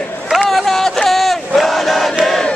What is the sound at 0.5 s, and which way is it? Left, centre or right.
Battle cry, centre.